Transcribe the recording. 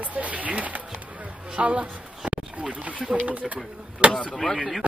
Есть? Алла. Ой, тут вообще комфорт такой. Да, сцепления нет.